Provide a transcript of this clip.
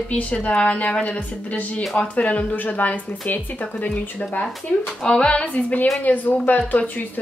Piše da ne valja da se drži otvorenom duže od 12 meseci, tako da nju ću da bacim. Ovo je ono za izbeljivanje zuba, to ću isto.